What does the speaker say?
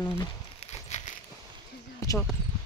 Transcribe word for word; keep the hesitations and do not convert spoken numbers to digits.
No, no.